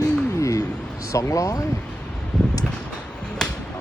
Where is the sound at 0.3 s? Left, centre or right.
Left.